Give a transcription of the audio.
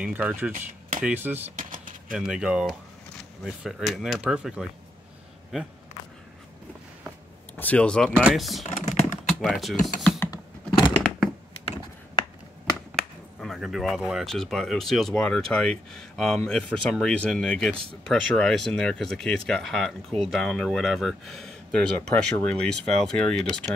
Cartridge cases, and they fit right in there perfectly. Yeah. Seals up nice. Latches. I'm not gonna do all the latches, but it seals watertight. If for some reason it gets pressurized in there because the case got hot and cooled down or whatever, there's a pressure release valve here. You just turn